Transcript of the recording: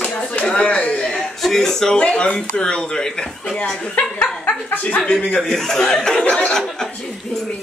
She's so unthrilled right now. Yeah, I can see that. She's beaming on the inside. She's beaming.